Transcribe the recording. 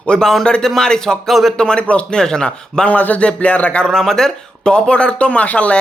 ওই বাউন্ডারিতে মারি ছক্কা হবে তো মানে প্রশ্নই আসে না বাংলাদেশের যে প্লেয়াররা, কারণ আমাদের টপ অর্ডার তো মাশাআল্লাহ।